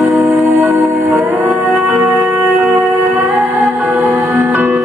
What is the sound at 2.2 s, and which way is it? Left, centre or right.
Music, right.